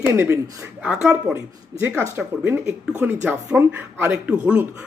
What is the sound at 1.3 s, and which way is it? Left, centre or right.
A man's voice, right.